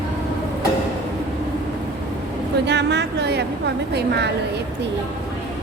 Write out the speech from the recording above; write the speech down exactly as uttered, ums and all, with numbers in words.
สวยงามมากเลยอ่ะ พี่พลอยไม่เคยมาเลย FC.